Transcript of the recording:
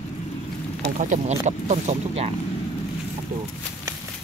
ของเขาจะเหมือนกับต้นสนทุกอย่าง ครับดู